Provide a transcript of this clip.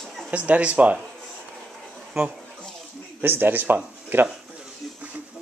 This is Daddy's spot. Come on. This is Daddy's spot. Get up.